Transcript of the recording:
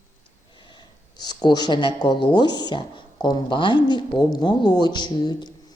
Скошене колосся комбайни обмолочують.